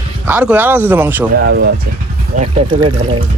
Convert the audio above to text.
আর কই, আর আছে তো মাংস? হ্যাঁ, আরো আছে, একটা একটা করে ঢালা হয়েছে।